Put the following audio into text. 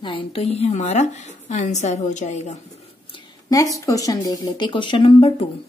9। तो ये हमारा आंसर हो जाएगा। नेक्स्ट क्वेश्चन देख लेते हैं, क्वेश्चन नंबर 2।